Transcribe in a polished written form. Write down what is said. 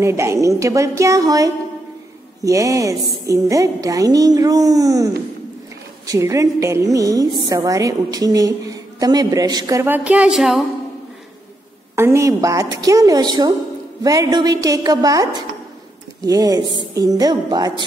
અને dining table ક્યાં હોય? Yes, in the dining room. Children, tell me, સવારે ઉઠીને તમે બ્રશ કરવા ક્યાં જાઓ અને બાથ ક્યાં લો છો? Where do we take a bath? Yes, in the bath.